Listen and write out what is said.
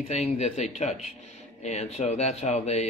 Anything that they touch. And so that's how they